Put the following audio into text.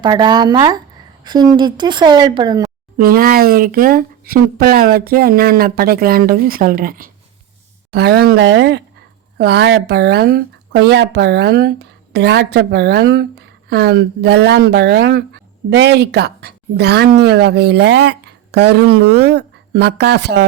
படாமல் சிந்தித்து செயல்படணும். விநாயகருக்கு சிம்பிளாக வச்சு என்னென்ன படைக்கலான்றது சொல்கிறேன். பழங்கள்: வாழைப்பழம், கொய்யாப்பழம், திராட்சை பழம், வெள்ளாம்பழம், பேரிக்காய். தானிய வகையில் கரும்பு, மக்காசோளம்.